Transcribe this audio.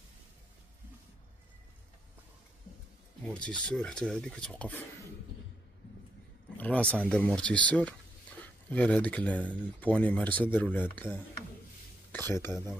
Amortisseur حتى هادي كتوقف الراس عند ال amortisseur، غير هذيك ال poignée مهرسه داروا لها هاد الخيط هذا.